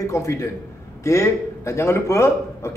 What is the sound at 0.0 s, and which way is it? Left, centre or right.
A man's voice, left.